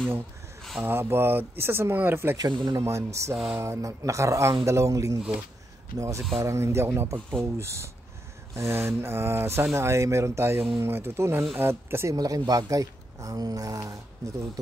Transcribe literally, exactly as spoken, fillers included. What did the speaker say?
Inyo uh, about isa sa mga reflection ko na naman sa nakaraang dalawang linggo, no, kasi parang hindi ako nakapag-post. Ayan, uh, sana ay meron tayong matutunan at kasi malaking bagay ang uh, natutunan.